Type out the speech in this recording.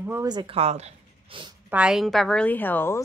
What was it called? Buying Beverly Hills.